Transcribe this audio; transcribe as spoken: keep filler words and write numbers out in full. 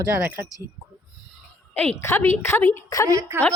মজা দেখাচ্ছি। এই খাবি খাবি খাবি।